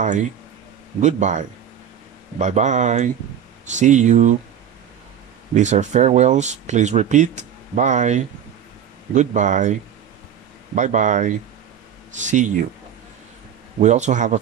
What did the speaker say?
Bye, goodbye, bye-bye, see you. These are farewells. Please repeat. Bye, goodbye, bye-bye, see you. We also have a